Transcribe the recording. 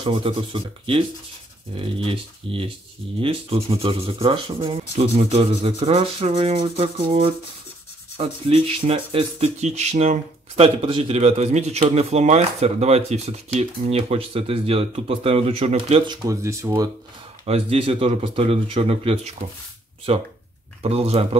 Вот это все так есть. Есть, есть, есть. Тут мы тоже закрашиваем. Тут мы тоже закрашиваем вот так вот. Отлично, эстетично. Кстати, подождите, ребята, возьмите черный фломастер. Давайте все-таки мне хочется это сделать. Тут поставим одну черную клеточку вот здесь вот. А здесь я тоже поставлю одну черную клеточку. Все, продолжаем.